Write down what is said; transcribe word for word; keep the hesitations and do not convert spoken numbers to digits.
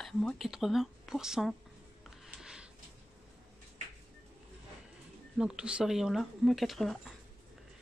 À moins quatre-vingts pour cent. Donc tout ce rayon là, moins quatre-vingts.